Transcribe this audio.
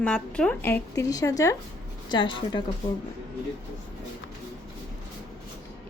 মাত্র 31,400 টাকা পড়বে।